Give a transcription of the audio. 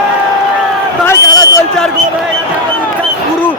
ভাই খেলা চলছে আর গোল হয়ে গেছে, এখন উচ্ছ্বাস শুরু।